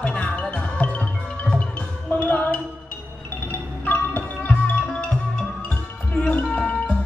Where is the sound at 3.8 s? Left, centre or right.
Left.